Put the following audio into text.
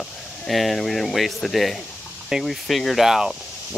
And we didn't waste the day. I think we figured out